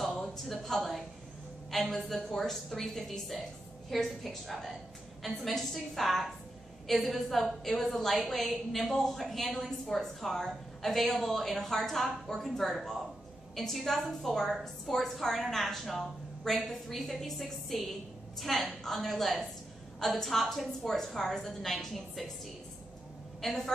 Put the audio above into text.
Sold to the public and was the Porsche 356. Here's a picture of it. And some interesting facts is it was a lightweight, nimble handling sports car available in a hardtop or convertible. In 2004, Sports Car International ranked the 356C 10th on their list of the top 10 sports cars of the 1960s. In the